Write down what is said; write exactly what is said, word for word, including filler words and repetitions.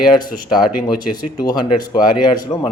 Yards starting వచ్చేసి two hundred square యార్డ్స్లో.